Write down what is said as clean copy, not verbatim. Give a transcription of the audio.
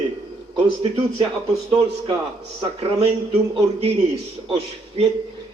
Konstytucja Apostolska Sacramentum Ordinis.